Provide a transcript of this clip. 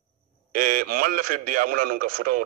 N maŋ lafi diyaamu la nuŋ ka futa wo.